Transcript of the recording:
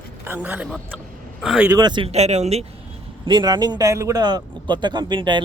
అంగాలి మొత్తం. ఇది కూడా సిల్ టైరే ఉంది. దీని రన్నింగ్ టైర్లు కూడా కొత్త కంపెనీ టైర్లు.